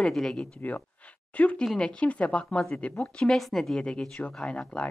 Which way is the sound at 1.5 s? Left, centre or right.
Centre.